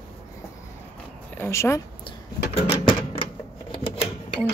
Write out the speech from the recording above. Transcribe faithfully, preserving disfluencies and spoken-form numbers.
Așa.